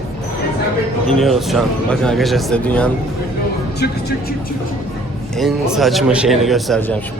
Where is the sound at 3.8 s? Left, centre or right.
Left.